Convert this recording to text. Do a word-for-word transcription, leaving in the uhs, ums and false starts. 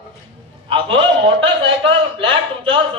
अहो, motorcycle, flat तुमच्यावर.